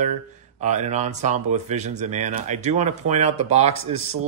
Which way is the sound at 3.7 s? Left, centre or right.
Right.